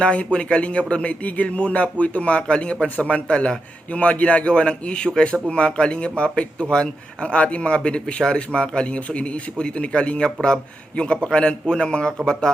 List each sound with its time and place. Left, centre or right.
0.0 s speech: centre